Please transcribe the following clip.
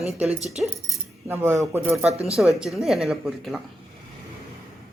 தண்ணி தெளிச்சிட்டு நம்ம கொஞ்சம் ஒரு 10 நிமிஷம் வச்சுருந்து எண்ணெயில் பொரிக்கலாம்.